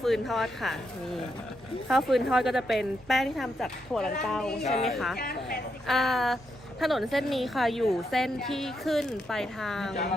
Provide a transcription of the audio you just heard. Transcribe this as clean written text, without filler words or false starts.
ฟืนทอดค่ะนี่ ข้าวฟืนทอดก็จะเป็นแป้งที่ทำจากถั่วลันเต้าใช่ไหมคะ ถนนเส้นนี้ค่ะอยู่เส้นที่ขึ้นไปทาง